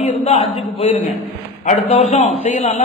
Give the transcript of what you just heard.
இருந்தா ஹஜ்ஜுக்கு போயிருங்க, அடுத்த வருஷம் செய்யலாம்.